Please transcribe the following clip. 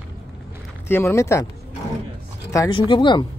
Temir metan. Tagi shumka bo'lganmi?